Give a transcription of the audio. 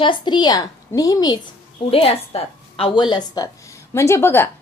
स्त्रिया नेहमीच पुढे असतात, अव्वल असतात. म्हणजे बघा.